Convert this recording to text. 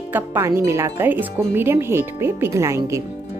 Cup पानी मिलाकर इसको मीडियम हीट पे पिघलाएंगे।